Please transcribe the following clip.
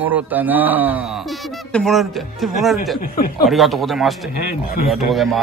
もろたな。手もらえるって、手もらえるって。ありがとうございますって。ありがとうございます。